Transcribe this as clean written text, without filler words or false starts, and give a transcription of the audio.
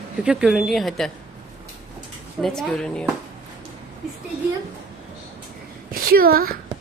Yok yok, görünüyor hadi. Net görünüyor. İstediğim şu.